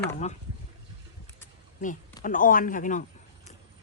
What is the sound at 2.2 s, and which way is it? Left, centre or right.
Speech, left.